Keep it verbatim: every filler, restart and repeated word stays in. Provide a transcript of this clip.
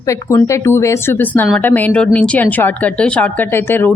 పెట్టుకుంటే two ways చూపిస్తుంది అనమాట, మెయిన్ రోడ్ నుంచి and short cut. Short cut అయితే రూట్.